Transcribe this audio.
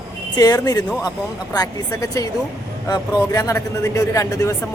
ചേർന്നിരുന്നു. അപ്പം പ്രാക്ടീസൊക്കെ ചെയ്തു. പ്രോഗ്രാം നടക്കുന്നതിന്റെ ഒരു 2 ദിവസം.